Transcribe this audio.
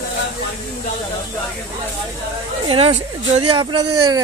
এরা যদি আপনাদের।